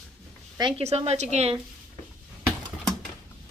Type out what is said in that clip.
Thank you so much again.